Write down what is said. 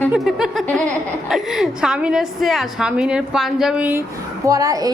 শামিন এসছে, আর শামিনের পাঞ্জাবি পরা।